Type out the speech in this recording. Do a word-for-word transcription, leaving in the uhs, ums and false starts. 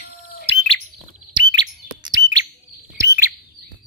(no speech)